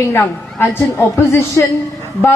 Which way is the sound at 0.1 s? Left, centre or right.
Left.